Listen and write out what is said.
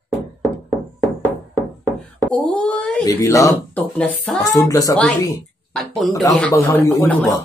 Uy, Baby love, nanuktok na sa. Pasudla sa Why? baby. Ang Pagpundo niya. ako bang hangyo imo ba?